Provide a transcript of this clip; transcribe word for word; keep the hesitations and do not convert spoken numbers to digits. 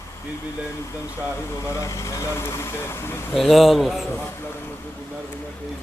Birbirlerinizden şahit olarak helal ve hibe ettiniz mi? Helal olsun. Haklarınızı bu merhume teyze.